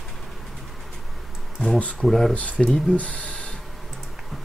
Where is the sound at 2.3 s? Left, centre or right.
Left.